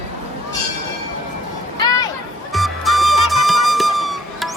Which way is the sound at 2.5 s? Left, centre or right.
Centre.